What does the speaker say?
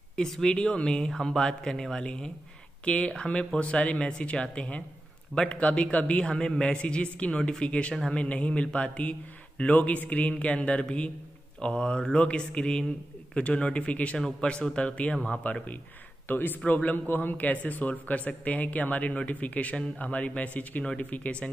इस वीडियो में हम बात करने वाले हैं कि हमें बहुत सारे मैसेज आते हैं, बट कभी-कभी हमें मैसेजेस की नोटिफिकेशन हमें नहीं मिल पाती लॉक स्क्रीन के अंदर भी, और लॉक स्क्रीन की जो नोटिफिकेशन ऊपर से उतरती है वहाँ पर भी। तो इस प्रॉब्लम को हम कैसे सॉल्व कर सकते हैं कि हमारी नोटिफिकेशन, हमारी मैसेज की नोटिफिकेशन।